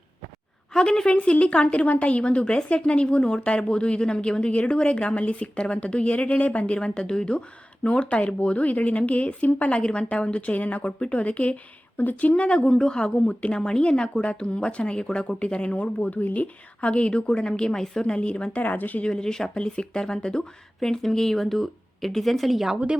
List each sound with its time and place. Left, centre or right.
0.7 s a woman's voice: centre; by 6.7 s left
6.7 s a woman's voice: left
11.9 s speech: left
12.3 s a woman's voice: left
16.0 s a woman's voice: left; by 17.8 s centre
18.0 s a woman's voice: left
18.6 s speech: left
19.0 s speech: centre
19.5 s a woman's voice: left; by 22.7 s centre